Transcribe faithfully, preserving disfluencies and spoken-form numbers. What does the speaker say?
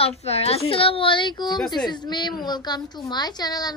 Offer. আসসালামু আলাইকুম, this is Mim, welcome to my channel and.